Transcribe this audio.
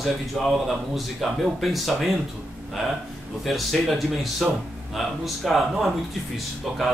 A videoaula da música Meu Pensamento, né, do Terceira Dimensão. A música não é muito difícil, tocada.